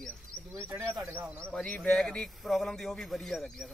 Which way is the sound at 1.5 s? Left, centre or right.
Centre.